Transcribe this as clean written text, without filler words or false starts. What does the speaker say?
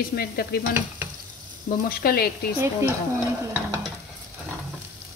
इसमें तकरीबन बमुश्किल 1 teaspoon. 1 teaspoon ही।